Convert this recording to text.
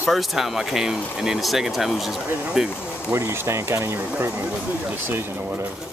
First time I came, and then the second time it was just bigger. Where do you stand kind of in your recruitment with the decision or whatever?